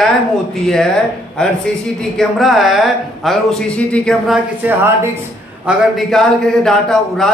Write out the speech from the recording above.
Crime होती है, अगर सीसीटीवी कैमरा है, अगर वो सीसीटीवी कैमरा किसी हार्ड डिस्क अगर निकाल के डाटा उड़ा।